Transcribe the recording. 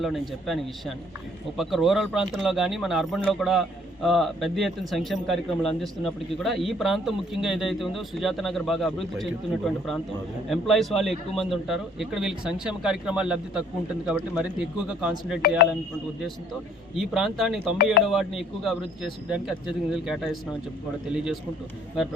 నేను చెప్పాను ఈ విషయాన్ని. ఒక పక్క రూరల్ ప్రాంతంలో కానీ మన అర్బన్లో కూడా పెద్ద ఎత్తున సంక్షేమ కార్యక్రమాలు అందిస్తున్నప్పటికీ కూడా ఈ ప్రాంతం ముఖ్యంగా ఏదైతే ఉందో సుజాత నగర్ బాగా అభివృద్ధి చెందుతున్నటువంటి ప్రాంతం. ఎంప్లాయీస్ వాళ్ళు ఎక్కువ మంది ఉంటారు. ఇక్కడ వీళ్ళకి సంక్షేమ కార్యక్రమాలు లబ్ధి తక్కువ ఉంటుంది కాబట్టి మరింత ఎక్కువగా కాన్సన్ట్రేట్ చేయాలనేటువంటి ఉద్దేశంతో ఈ ప్రాంతాన్ని 97వ వార్డుని ఎక్కువగా అభివృద్ధి చేసడానికి అత్యధిక నిధులు కేటాయిస్తున్నామని చెప్పి కూడా తెలియజేసుకుంటూ మరి.